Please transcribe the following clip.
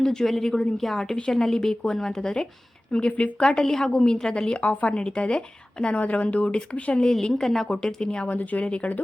ಜ್ಯುವೆಲರಿಗಳು ನಿಮಗೆ ಆರ್ಟಿಫಿಷಿಯಲ್ನಲ್ಲಿ ಬೇಕು ಅನ್ನುವಂಥದ್ದಾದರೆ ನಿಮಗೆ ಫ್ಲಿಪ್ಕಾರ್ಟಲ್ಲಿ ಹಾಗೂ ಮಿಂತ್ರದಲ್ಲಿ ಆಫರ್ ನಡೀತಾ ಇದೆ. ನಾನು ಅದರ ಒಂದು ಡಿಸ್ಕ್ರಿಪ್ಷನಲ್ಲಿ ಲಿಂಕನ್ನು ಕೊಟ್ಟಿರ್ತೀನಿ ಆ ಒಂದು ಜ್ಯುವೆಲರಿಗಳದ್ದು.